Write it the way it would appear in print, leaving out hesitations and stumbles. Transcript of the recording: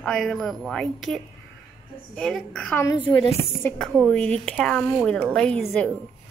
I really like it. And it comes with a security cam with a laser.